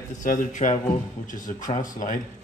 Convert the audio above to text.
This other travel, which is a cross slide.